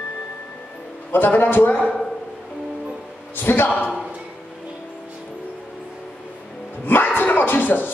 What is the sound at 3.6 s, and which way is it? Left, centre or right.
Speech, left.